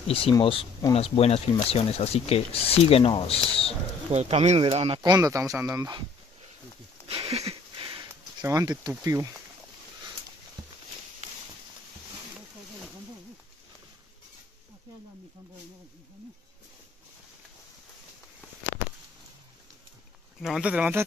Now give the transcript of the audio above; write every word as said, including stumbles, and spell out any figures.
Hicimos unas buenas filmaciones, así que síguenos. Por el camino de la anaconda estamos andando. Se llama Tupiu. Levántate, levántate.